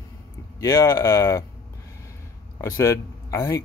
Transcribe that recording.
Yeah, I said, I think